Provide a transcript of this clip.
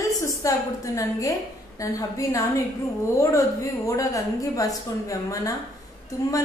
ಸುಸ್ತಾಗ್ಬಿಡ್ತು ನನಗೆ. ನನ್ನ ಹಬ್ಬಿ ನಾನು ಇಬ್ರು ಓಡೋದ್ವಿ. ಓಡೋಗ ಹಂಗೆ ಬಾಚ್ಕೊಂಡ್ವಿ ಅಮ್ಮನ. ತುಂಬಾ.